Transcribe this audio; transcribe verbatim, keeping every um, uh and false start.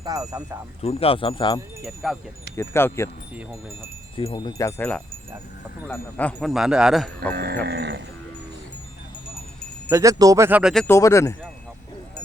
เก้าสามสาม ศูนย์เก้าสามสาม เจ็ดเก้าเจ็ด เจ็ดเก้าเจ็ด สี่หกหนึ่งครับ สี่หกหนึ่งจากไสละ จากปทุมรัฐครับ เอ้ามันหมาเด้ออาเด้อขอบคุณครับได้จักตัวไปครับได้จักตัวไปเด้อนี่